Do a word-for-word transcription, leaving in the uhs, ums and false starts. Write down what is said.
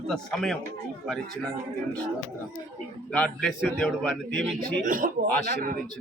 సమయం వారు ఇచ్చినందుకు దేవుని స్తోత్రం. God bless you. దేవుడు వారిని దీవించి ఆశీర్వదించి.